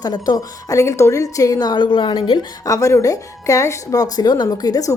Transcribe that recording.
സ്ഥലത്തോ അല്ലെങ്കിൽ തൊഴിൽ ചെയ്യുന്ന ആളുകളാണെങ്കിൽ അവരുടെ ക്യാഷ് ബോക്സിലോ നമുക്കിത്.